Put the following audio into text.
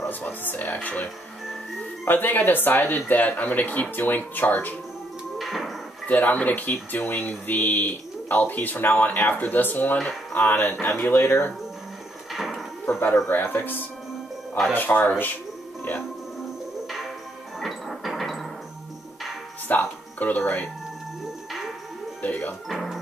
I was about to say, actually. I think I decided that I'm going to keep doing charge. That I'm going to keep doing the LPs from now on after this one on an emulator for better graphics. Charge. Yeah. Stop. Go to the right. There you go.